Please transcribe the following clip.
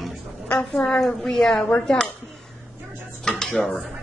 After we worked out. Took a shower.